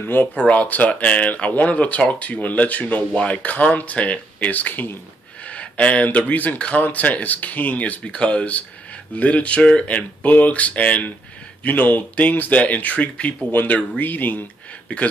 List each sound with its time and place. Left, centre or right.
0.0 s speech: left
0.5 s speech: left